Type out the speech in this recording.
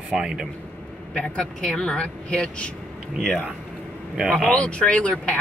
Find them. Backup camera, hitch. Yeah. A whole trailer pack.